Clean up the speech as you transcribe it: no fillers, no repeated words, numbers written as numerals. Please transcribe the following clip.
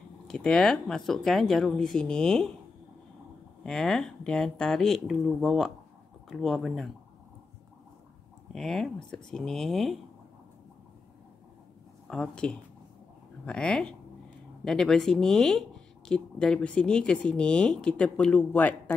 Kita masukkan jarum di sini. Ya, dan tarik dulu bawa keluar benang. Ya, masuk sini. Okey. Nampak eh? Dan daripada sini ke sini, kita perlu buat.